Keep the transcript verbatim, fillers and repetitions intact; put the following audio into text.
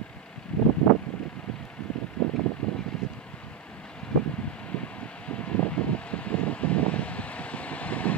(no speech)